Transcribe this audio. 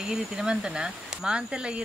ಈ ರೀತಿ ಮಂತನ ಮಾಂತೆಲ್ಲ. ಈ.